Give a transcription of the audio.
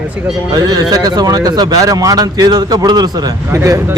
ಹಸಿ ಕಸ ಒಣ ಕಸ ಬೇರೆ ಮಾಡಂತ ಹೇಳಿದಕ್ಕೆ ಬಿಡಿದ್ರು ಸರ್.